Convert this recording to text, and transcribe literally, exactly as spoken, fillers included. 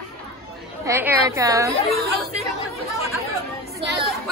Hey, Erica.